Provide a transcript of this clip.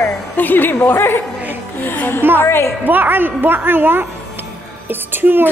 You need more? Mom, All right. What I want is 2 more.